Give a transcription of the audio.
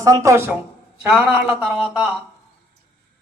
సంతోషం. చానాళ్ల తర్వాత.